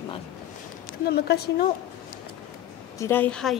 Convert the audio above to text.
ます。その昔の時代背